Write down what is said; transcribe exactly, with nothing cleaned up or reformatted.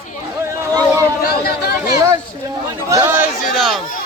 Joy Shriram.